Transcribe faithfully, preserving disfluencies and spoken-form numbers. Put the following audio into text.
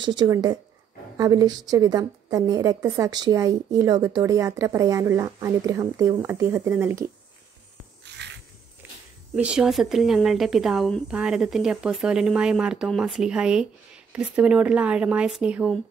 കൊണ്ട് അഭിലഷിച്ച വിധം തന്നെ രക്തസാക്ഷിയായി ഈ ലോകത്തോട് യാത്ര പറയാനുള്ള അനുഗ്രഹം ദൈവം അദ്ദേഹത്തിന് നൽകി. വിശ്വാസത്തിൽ ഞങ്ങളുടെ പിതാവും ഭാരതത്തിന്റെ അപ്പോസ്തലനുമായ മാർത്തോമാ ശ്ലീഹായെ ക്രിസ്തുവിനോടുള്ള ആഴമായ സ്നേഹവും.